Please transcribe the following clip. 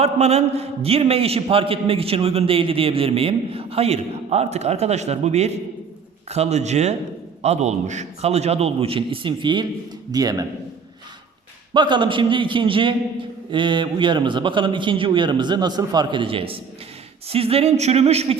Apartmanın girme işi park etmek için uygun değildi diyebilir miyim? Hayır. Artık arkadaşlar bu bir kalıcı ad olmuş. Kalıcı ad olduğu için isim fiil diyemem. Bakalım şimdi ikinci uyarımıza. Bakalım ikinci uyarımızı nasıl fark edeceğiz? Sizlerin çürümüş bir